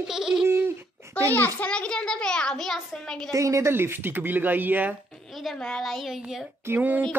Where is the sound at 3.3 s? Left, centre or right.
Right.